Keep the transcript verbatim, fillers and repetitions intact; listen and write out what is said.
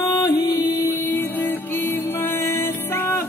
तौहीद की मैं।